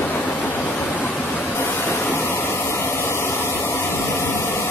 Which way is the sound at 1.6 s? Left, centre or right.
Left.